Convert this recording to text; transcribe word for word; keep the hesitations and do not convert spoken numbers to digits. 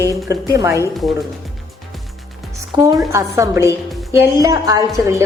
കൃത്യമായി കൂടുന്നു. School assembly എല്ലാ ആഴ്ചകളിലും.